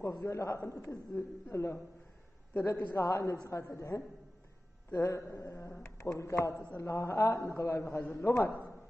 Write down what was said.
ኮፍ ዝበለ ከዓ ክንድቅስ ዘሎ። ተደቂስካ ከዓ ነብስኻ ተድሕን፣ ኮፍ ኢልካ ተጸለኻ ከዓ ንከባቢኻ ዘሎ ማለት እዩ።